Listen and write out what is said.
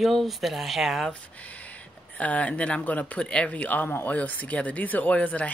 Oils that I have, and then I'm going to put all my oils together. These are oils that I